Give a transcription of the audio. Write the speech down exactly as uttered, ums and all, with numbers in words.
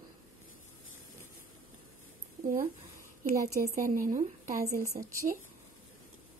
ఇగో ఇలా చేశాను నేను టాజిల్స్ వచ్చి.